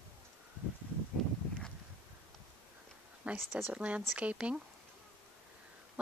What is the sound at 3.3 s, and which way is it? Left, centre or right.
Speech, right.